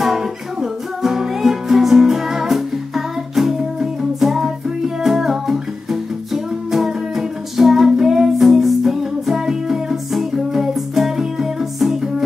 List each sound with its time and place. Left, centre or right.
0.0 s music: centre